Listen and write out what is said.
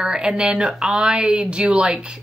And then I do like